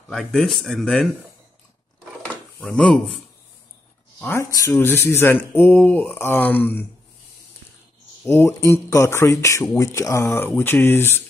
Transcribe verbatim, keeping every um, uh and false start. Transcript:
Like this, and then remove. All right, so this is an old um old ink cartridge which uh which is.